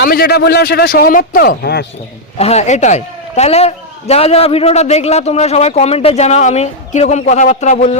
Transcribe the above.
আমি যেটা বললাম সেটা সহমত তো? হ্যাঁ, এটাই। তাহলে যারা যারা ভিডিওটা দেখলা তোমরা সবাই কমেন্টে জানাও আমি কিরকম কথাবার্তা বললাম।